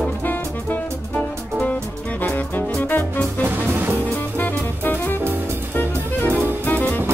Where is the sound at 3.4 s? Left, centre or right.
Right.